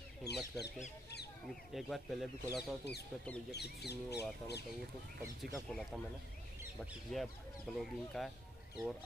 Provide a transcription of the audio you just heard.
हिम्मत करके। एक बार पहले भी खोला था तो उस पर तो भैया कुछ नहीं हुआ था, मतलब वो तो पबजी का खोला था मैंने, बट ये ब्लॉगिंग का है। और।